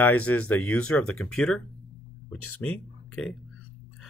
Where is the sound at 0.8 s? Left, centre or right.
Left.